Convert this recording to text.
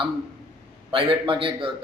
આમ પ્રાઇવેટમાં ક્યાંક.